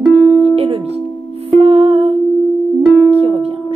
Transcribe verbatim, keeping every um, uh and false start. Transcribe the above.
Mi et le Mi. Fa, Mi qui revient.